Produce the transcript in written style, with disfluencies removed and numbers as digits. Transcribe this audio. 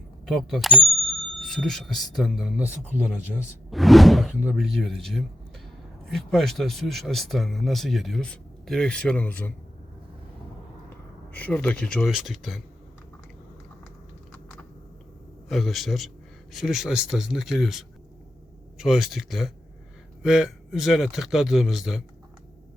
Togg'daki sürüş asistanlarını nasıl kullanacağız hakkında bilgi vereceğim. İlk başta sürüş asistanına nasıl geliyoruz? Direksiyonumuzun şuradaki joystick'ten arkadaşlar sürüş asistanına geliyoruz. Joystick'le ve üzerine tıkladığımızda.